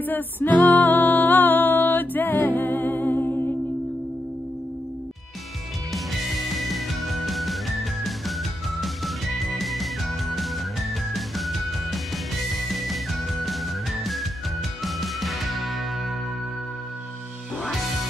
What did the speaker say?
A snow day.